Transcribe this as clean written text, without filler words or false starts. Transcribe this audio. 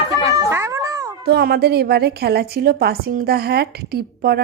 তো আমাদের এবারে খেলা ছিল passing the hat, টিপ পরা।